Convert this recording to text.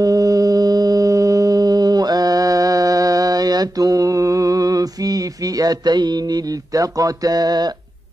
آية في فئتين التقتا.